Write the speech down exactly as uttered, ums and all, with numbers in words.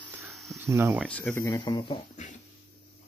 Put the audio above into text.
There's no way it's ever going to come apart.